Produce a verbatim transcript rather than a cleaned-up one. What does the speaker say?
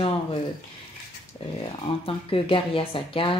Euh, euh, en tant que Garia Saka.